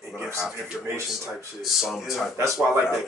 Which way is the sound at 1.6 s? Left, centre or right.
Centre.